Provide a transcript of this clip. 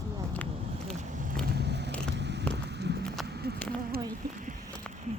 Moy.